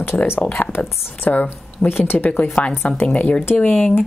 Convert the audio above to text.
To those old habits. So we can typically find something that you're doing.